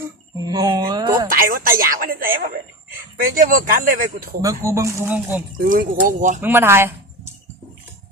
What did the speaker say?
โง่ กบตายว่าตายอยากมันได้ใส่มาเป็นแค่โบกันเลยไปกูโถ เบิ่งกูเบิ่งกูเบิ่งกู มึงกูขอกูขอ มึงมาถ่าย